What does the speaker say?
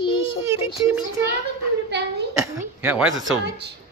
Yeah, why is it so...